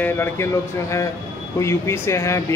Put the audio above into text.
लड़के लोग जो है कोई यूपी से हैं।